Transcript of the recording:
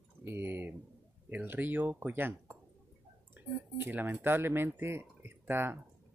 El río Coyanco, que lamentablemente está